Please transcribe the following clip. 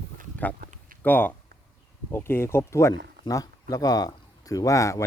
ครับ ก็ โอเคครบถ้วนเนาะแล้วก็ถือว่าวัน